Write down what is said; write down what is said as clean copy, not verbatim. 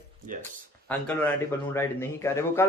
Yes. Uncle और aunty balloon ride नहीं कर रहे, वो कल।